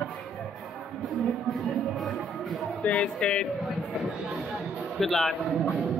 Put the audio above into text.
Cheers, kid. Good lad.